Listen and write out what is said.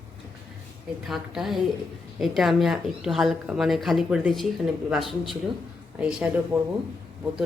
এই থাকটা এটা আমি একটু হালকা মানে খালি করে দিয়েছি, এখানে বাসন ছিল, আর এই সাইডেও করবো বোতল।